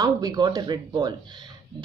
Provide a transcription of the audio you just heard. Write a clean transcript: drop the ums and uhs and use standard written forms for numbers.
Now we got a red ball.